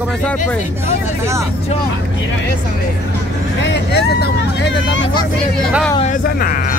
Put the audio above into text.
Comenzar, pues. Mira esa, ve. Ese está mejor, mire. No, esa nada.